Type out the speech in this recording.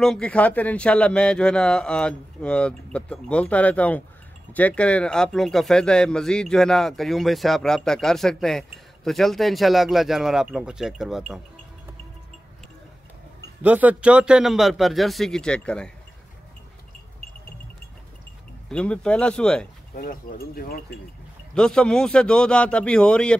लोगों की खातिर इंशाल्लाह मैं जो है ना बोलता रहता हूँ। चेक करें, आप लोगों का फ़ायदा है। मज़ीद जो है ना कयूम भाई से आप राब्ता कर सकते हैं। तो चलते हैं इंशाल्लाह अगला जानवर आप लोगों को चेक करवाता हूँ। दोस्तों चौथे नंबर पर जर्सी की चेक करें। कयूम भाई पहला सुआ है। दोस्तों मुंह से दो दांत अभी हो रही है।